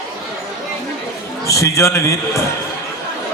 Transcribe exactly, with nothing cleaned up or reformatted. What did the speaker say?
সৃজনবিদ।